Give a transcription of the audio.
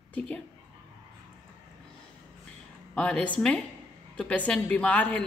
ठीक है, और इसमें तो पेशेंट बीमार है।